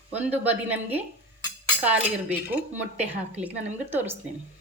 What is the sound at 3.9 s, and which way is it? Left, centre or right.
Speech, centre.